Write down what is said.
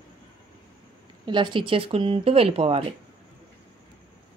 ఇలా స్టిచ్ చేసుకుంటూ వెళ్ళిపోవాలి.